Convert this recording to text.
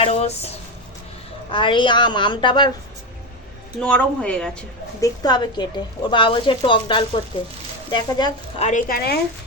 ঢ্যাঁড়স আর এই আমটা আবার নরম হয়ে গেছে, দেখতে হবে কেটে। ওর বাবা বলছে টক ডাল করতে, দেখা যাক। আর এখানে